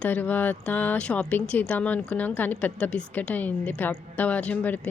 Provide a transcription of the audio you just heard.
తర్వాత షాపింగ్ చేద్దాం అనుకున్నాం, కానీ పెద్ద బిస్కెట్ అయింది. పెద్ద వర్షం పడిపోయింది.